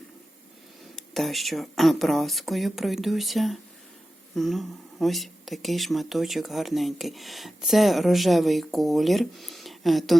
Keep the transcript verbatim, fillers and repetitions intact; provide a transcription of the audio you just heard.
Та, що праскою пройдуся. Ну, ось такий шматочок гарненький. Це рожевий колір.